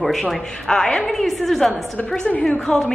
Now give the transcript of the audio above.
Unfortunately. I am gonna use scissors on this. To the person who called me